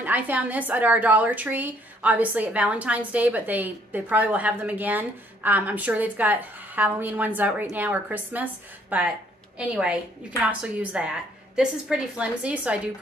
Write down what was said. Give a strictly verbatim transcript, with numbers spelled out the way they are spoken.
I found this at our Dollar Tree, obviously at Valentine's Day, but they, they probably will have them again. Um, I'm sure they've got Halloween ones out right now or Christmas, but anyway, you can also use that. This is pretty flimsy, so I do